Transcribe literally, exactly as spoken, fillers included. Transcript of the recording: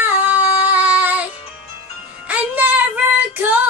I never go.